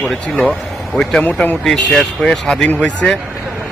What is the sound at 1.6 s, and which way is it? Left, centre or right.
Speech, centre.